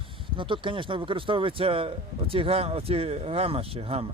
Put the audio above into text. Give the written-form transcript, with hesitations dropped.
Ну тут, звісно, використовується оці гама ще гама.